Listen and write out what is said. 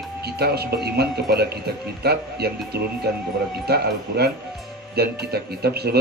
Kita harus beriman kepada kitab-kitab yang diturunkan kepada kita, Al-Quran, dan kitab-kitab.